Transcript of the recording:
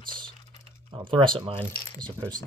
It's fluorescent line as opposed to